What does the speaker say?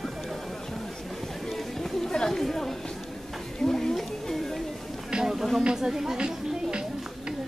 On va pas commencer à.